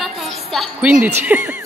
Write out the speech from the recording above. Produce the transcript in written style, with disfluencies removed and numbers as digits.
Testa. 15.